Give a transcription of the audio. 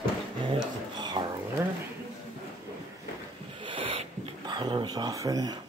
There's the parlor. The parlor is often